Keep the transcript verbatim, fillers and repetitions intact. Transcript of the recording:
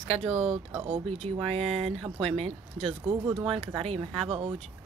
Scheduled a O B G Y N appointment. Just Googled one because I didn't even have a